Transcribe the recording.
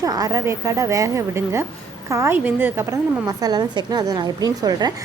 அரை வேக்காடாக வேக விடுங்க. காய் வெந்ததுக்கப்புறம் தான் நம்ம மசாலாலாம் சேர்க்கணும். அதை நான் எப்படின்னு சொல்கிறேன்.